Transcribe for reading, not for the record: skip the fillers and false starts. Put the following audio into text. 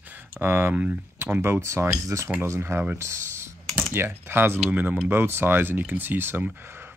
on both sides. This one doesn't have it. Yeah, it has aluminum on both sides, and you can see some